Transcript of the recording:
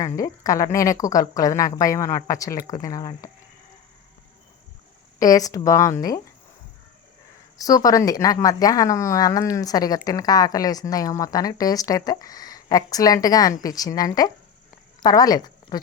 అండి కలర్ నేను ఎక్కువ కలుపుకోలేదు, నాకు భయం అనమాట పచ్చళ్ళు ఎక్కువ తినాలంటే. టేస్ట్ బాగుంది, సూపర్ ఉంది. నాకు మధ్యాహ్నం అన్నం సరిగా తినక ఆకలి వేసిందో ఏమో, మొత్తానికి టేస్ట్ అయితే ఎక్సలెంట్గా అనిపించింది. అంటే పర్వాలేదు.